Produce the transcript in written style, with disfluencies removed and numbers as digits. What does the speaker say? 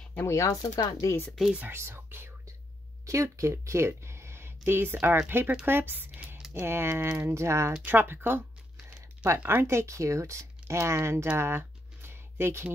And we also got these. These are so cute. Cute, cute, cute. These are paper clips and tropical, but aren't they cute? And they can